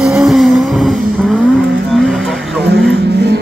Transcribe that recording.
Vauxhall.